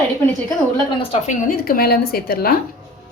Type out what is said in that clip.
Ready பண்ணி வச்சிருக்க அந்த உருளைக்கிழங்கு ஸ்டஃபிங் வந்து இதுக்கு மேலே வந்து சேர்த்துடலாம்.